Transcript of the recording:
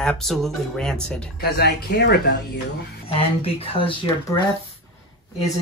Absolutely rancid. Because I care about you, and because your breath isn't.